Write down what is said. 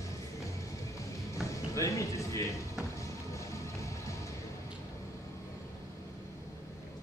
Займитесь ей.